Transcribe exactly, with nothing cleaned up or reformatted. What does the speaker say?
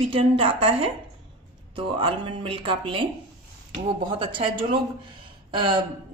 Sweetened आता है, तो आलमंड मिल्क आप लें, वो बहुत अच्छा है। जो लोग आ,